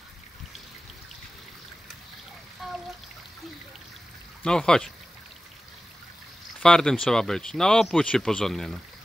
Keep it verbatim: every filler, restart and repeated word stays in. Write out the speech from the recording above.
No chodź. Twardym trzeba być. No opłucz się porządnie, no.